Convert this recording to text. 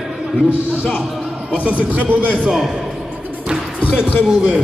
Le chat. Oh, ça c'est très mauvais ça. Très très mauvais.